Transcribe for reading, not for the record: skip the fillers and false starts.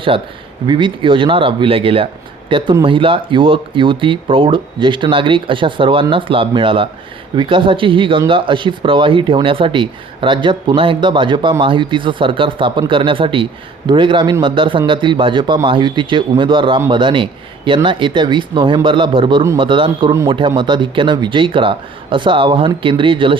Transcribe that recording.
वर्षात विविध योजना राबविल्या गेल्या. त्यातून महिला, युवक, युवती, प्रौढ, ज्येष्ठ नागरिक अशा सर्वांनाच लाभ मिळाला. विकासाची ही गंगा अशीच प्रवाही ठेवण्यासाठी राज्यात पुन्हा एकदा भाजपा महायुतीचं सरकार स्थापन करण्यासाठी धुळे ग्रामीण मतदारसंघातील भाजपा महायुतीचे उमेदवार राम भदाणे यांना येत्या 20 नोव्हेंबरला भरभरून मतदान करून मोठ्या मताधिक्यानं विजयी करा, असं आवाहन केंद्रीय जल.